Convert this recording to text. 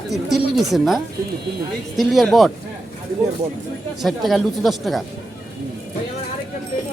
তিল্লি নিছেন না? তিল্লি আর বট 60 টাকা, লুচি 10 টাকা।